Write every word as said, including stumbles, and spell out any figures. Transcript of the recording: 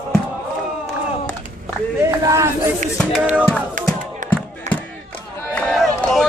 My vás neslyšíme.